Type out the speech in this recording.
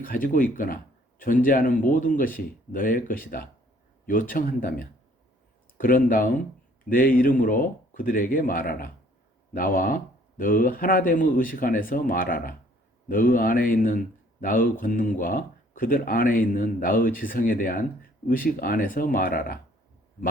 가지고 있거나 존재하는 모든 것이 너의 것이다. 요청한다면. 그런 다음 내 이름으로 그들에게 말하라. 나와 너의 하나됨의 의식 안에서 말하라. 너의 안에 있는 나의 권능과 그들 안에 있는 나의 지성에 대한 의식 안에서 말하라.